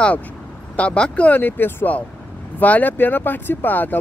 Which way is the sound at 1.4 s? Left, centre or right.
Left.